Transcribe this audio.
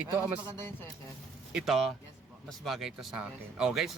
Ito, mas maganda yun sa'yo, sir. Ito, Yes po. mas bagay ito sa akin. Oh, guys,